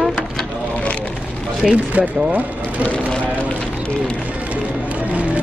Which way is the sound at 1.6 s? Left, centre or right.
Right.